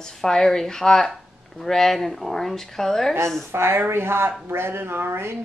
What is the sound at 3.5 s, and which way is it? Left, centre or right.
Speech, right.